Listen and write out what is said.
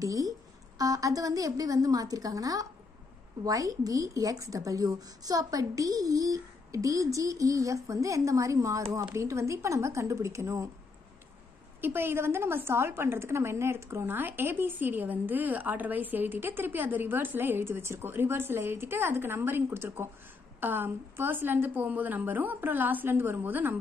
D அது வந்து எப்படி வந்து மாற்றிருக்காங்கன்னா YVXW. So அப்போ DGEF வந்து எந்த மாதிரி மாறும் அப்படின்ட்டு வந்து இப்போ நம்ம கண்டுபிடிக்கணும். இப்போ இதை வந்து நம்ம சால்வ் பண்ணுறதுக்கு நம்ம என்ன எடுத்துக்கிறோம்னா ஏபிசிடியை வந்து ஆர்டர் வைஸ் எழுதிட்டு திருப்பி அதை ரிவர்ஸில் எழுதி வச்சிருக்கோம். ரிவர்ஸில் எழுதிட்டு அதுக்கு நம்பரிங் கொடுத்துருக்கோம். ஃபர்ஸ்ட்லேருந்து போகும்போது நம்பரும் அப்புறம் லாஸ்ட்லேருந்து வரும்போது நம்பர்.